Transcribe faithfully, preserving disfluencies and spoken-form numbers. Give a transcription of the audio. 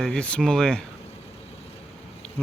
Від смоли.